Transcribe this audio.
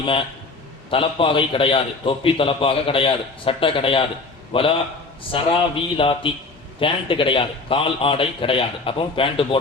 தலப்பாகை கிடையாது, தொப்பி தலப்பாக கிடையாது, சட்டை கிடையாது. வலா சராவீலாத்தி, பேண்ட் கிடையாது, கால் ஆடை கிடையாது. அப்போ பேண்ட் போட